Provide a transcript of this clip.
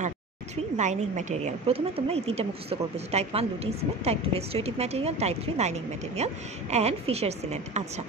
আর 3 lining material. প্রথমে তোমরা এই তিনটা মুখস্থ করবে যে type 1 luting cement, type 2 restorative material, type 3 lining material and fissure sealant. আচ্ছা।